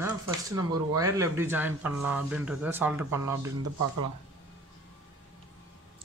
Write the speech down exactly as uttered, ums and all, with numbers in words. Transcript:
First நம்ம ஒரு ஒயரில் எப்படி ஜாயின் பண்ணலாம் அப்படின்றத சால்டர் பண்ணலாம் அப்படின்றத பார்க்கலாம்.